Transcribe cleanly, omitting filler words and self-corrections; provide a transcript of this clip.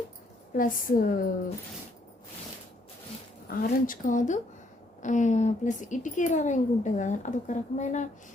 Plus orange కాదు, plus ఇటుకీర రంగు ఉంటుంది కదా, అదొక రకమైన.